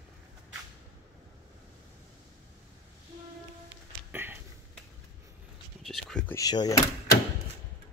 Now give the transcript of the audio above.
I'll just quickly show you.